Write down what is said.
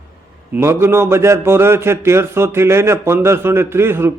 મગનો બજાર ભાવ રહ્યો છે 1300થી લઈને 1530 રૂપિયા.